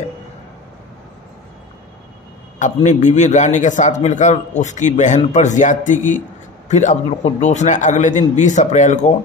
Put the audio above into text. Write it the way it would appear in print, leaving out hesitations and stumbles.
अपनी बीवी रानी के साथ मिलकर उसकी बहन पर ज्यादती की। फिर अब्दुल कुद्दूस ने अगले दिन 20 अप्रैल को।